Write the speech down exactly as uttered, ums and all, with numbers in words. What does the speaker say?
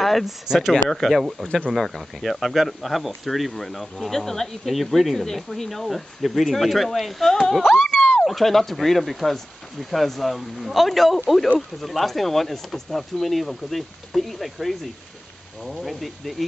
Ads. yeah, Central America. Yeah, oh, Central America. Okay. Yeah, I've got I have about thirty of them right now. He doesn't let you take the And you're breeding them, eh? pictures before he knows. You're breeding these. Turning away. Oh, I try not to breed them because because um Oh no! Oh no! because the last thing I want is, is to have too many of them because they, they eat like crazy. Oh. Right? They, they eat.